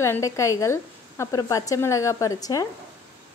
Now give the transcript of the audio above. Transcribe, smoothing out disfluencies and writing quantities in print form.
வெண்டைக்காய்கள், அப்புறம் பச்சை மிளகாய் பறித்தேன்.